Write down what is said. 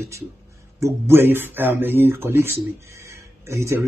You. Gbogbo ẹ̀yin colleagues mi, ẹ̀yin tẹ̀.